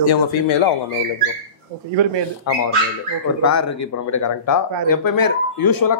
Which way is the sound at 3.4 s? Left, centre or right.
Left.